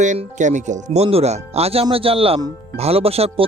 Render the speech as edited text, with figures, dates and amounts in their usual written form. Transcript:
Chemical. বন্ধুরা, আজ আমরা জানলাম ভালোবাসার।